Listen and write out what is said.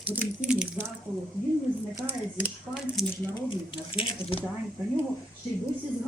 Потенційний заколот. Він не зникає зі шпальт міжнародних газет, видань. Про нього ще й досі.